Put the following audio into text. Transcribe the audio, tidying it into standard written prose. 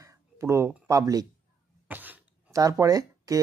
পুরো পাবলিক। তারপরে।